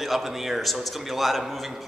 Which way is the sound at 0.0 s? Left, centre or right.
Centre.